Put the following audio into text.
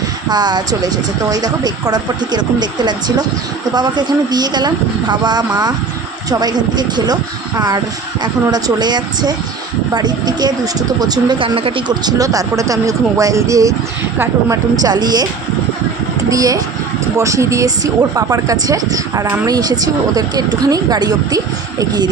চলে এসেছে। তো এই দেখো বেক করার পর ঠিক এরকম দেখতে লাগছিলো। তো বাবাকে এখানে দিয়ে গেলাম, বাবা মা সবাই এখান থেকে খেলো। আর এখন ওরা চলে যাচ্ছে বাড়ির দিকে। দুষ্টু তো প্রচণ্ড কান্নাকাটি করছিলো, তারপরে তো আমি ওকে মোবাইল দিয়ে কার্টুন মাটুন চালিয়ে দিয়ে বসিয়ে দিয়ে এসেছি ওর পাপার কাছে। আর আমি এসেছি ওদেরকে একটুখানি গাড়ি অবধি এগিয়ে।